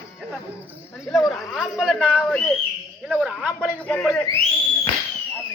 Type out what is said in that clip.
இல்ல ஒரு ஆம்பளை நான் இல்ல ஒரு ஆம்பளைக்கு பொம்பளை.